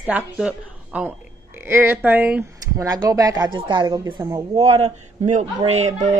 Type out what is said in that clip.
Stocked up on everything. When I go back, I just gotta go get some more water, milk, bread,